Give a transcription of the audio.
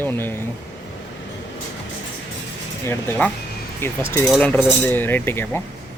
ஒன்று எடுத்துக்கலாம். இது ஃபஸ்ட்டு இது எவ்வளோன்றது வந்து ரேட்டு கேட்போம்.